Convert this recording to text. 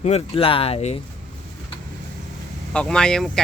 งึดหลาย ออกมายังไก